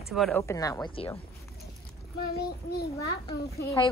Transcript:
About to open that with you. Mommy, we want open. Hey.